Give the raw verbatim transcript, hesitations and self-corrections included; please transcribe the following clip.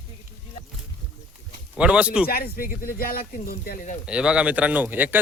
वड वस्तू. चाळीस पैकी तुला ज्या लागतील दोन त्याला जाऊ. हे बघा मित्रांनो, एकच.